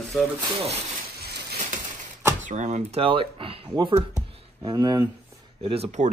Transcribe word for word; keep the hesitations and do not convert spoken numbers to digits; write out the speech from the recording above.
The sub itself, ceramic metallic woofer, and then it is a ported.